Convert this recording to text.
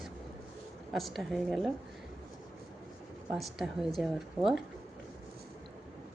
পাঁচটা হয়ে গেল। পাঁচটা হয়ে যাওয়ার পর।